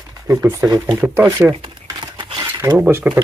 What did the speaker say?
Тут ось така комплектація. Коробочка.